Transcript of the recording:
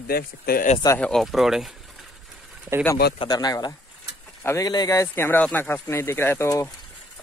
देख सकते हैं ऐसा है ऑफ रोड है, एकदम बहुत खतरनाक वाला। अभी के लिए गाइस कैमरा उतना खास नहीं दिख रहा है तो।